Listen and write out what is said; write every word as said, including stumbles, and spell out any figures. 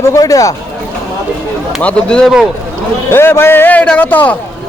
কইটা মাধব দিয়ে যাবো। এ ভাই, এটা কত?